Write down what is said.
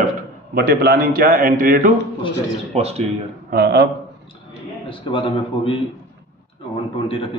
Left, but ये planning क्या है? Anterior to posterior. हाँ, अब इसके बाद हम FOB 120 रखेंगे।